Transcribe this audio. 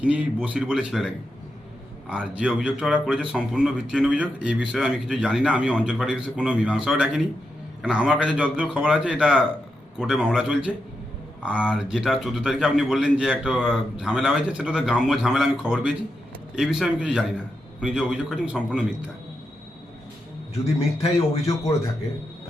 তিনি বসির বলে ছেলেটাকে। আর যে অভিযোগটা ওরা করেছে সম্পূর্ণ ভিত্তিহীন অভিযোগ। এই বিষয়ে আমি কিছু জানি না। আমি অঞ্চল পার্টির বিষয়ে কোনো মীমাংসাও ডাকিনি, কারণ আমার কাছে যতদূর খবর আছে এটা কোর্টে মামলা চলছে। আর যেটা 14 তারিখে আপনি বললেন যে একটা ঝামেলা হয়েছে, সেটা তো গ্রাম্য ঝামেলা, আমি খবর পেয়েছি। এই বিষয়ে আমি কিছু জানি না। উনি যে অভিযোগ করেছেন সম্পূর্ণ মিথ্যা। যদি মিথ্যাই অভিযোগ করে থাকে।